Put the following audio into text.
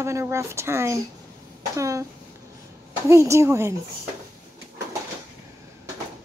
Having a rough time, huh? What are you doing?